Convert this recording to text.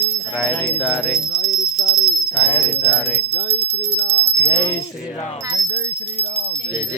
ರಾಯರಿದ್ದಾರೆ. ರಾಯರಿದ್ದಾರೆ. ರಾಯರಿದ್ದಾರೆ. ಜೈ Shriram. ಜೈ Shriram. ಜೈ ಜೈ Shriram. ಜೈ.